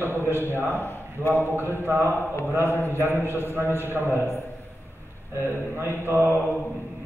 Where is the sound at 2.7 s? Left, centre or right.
Left.